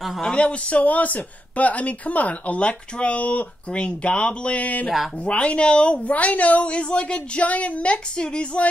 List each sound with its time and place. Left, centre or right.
0.4 s speech: left
3.7 s speech: left
5.4 s speech: left